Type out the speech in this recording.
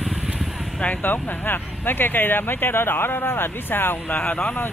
Đang tốt nè ha. Mấy cây cây ra mấy trái đỏ đỏ đó, đó là biết sao không? Là hồi đó nó.